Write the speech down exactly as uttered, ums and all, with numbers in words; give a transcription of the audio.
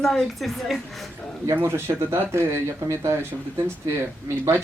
Знаю, як ці всі. Я можу ще додати, я пам'ятаю, що в дитинстві мій батько.